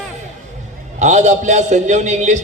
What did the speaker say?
आज आपल्या संजीवनी इंग्लिश.